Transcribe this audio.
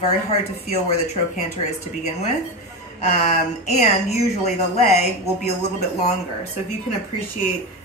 Very hard to feel where the trochanter is to begin with. And usually the leg will be a little bit longer. So if you can appreciate